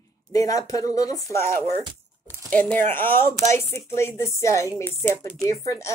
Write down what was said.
Then I put a little flower, and they're all basically the same except a different